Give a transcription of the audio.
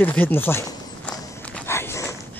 Should have hidden the flag. All right.